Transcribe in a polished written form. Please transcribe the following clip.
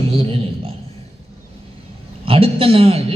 சொல்லுகிறேன் என்பார். அடுத்த நாள்.